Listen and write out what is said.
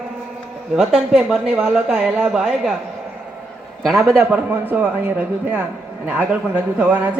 વતન પે મરને વાલો કા એલાબ આએગા. ઘણા બધા પરફોર્મન્સો અહીંયા રજૂ થયા અને આગળ પણ રજૂ થવાના છે.